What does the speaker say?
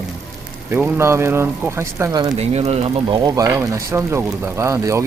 외국 나오면은 꼭 한식당 가면 냉면을 한번 먹어봐요. 그냥 실험적으로다가. 근데 여기.